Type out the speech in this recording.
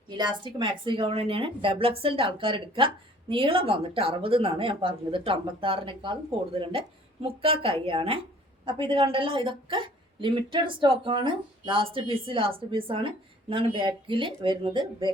Elastic maxi gown തന്നെയാണ്. XXLന്റെ ആൾക്കാരെടുക്കുക. നീളം വന്നിട്ട് 60 എന്നാണ് ഞാൻ പറഞ്ഞത് കേട്ടോ. 56-നേക്കാളും കൂടുതലുണ്ട്. മുക്കാ കൈയാണ്. അപ്പോൾ ഇത് കണ്ടല്ലോ, ഇതൊക്കെ ലിമിറ്റഡ് സ്റ്റോക്കാണ്. ലാസ്റ്റ് പീസാണ്. എന്നാണ് ബാക്കിൽ വരുന്നത്.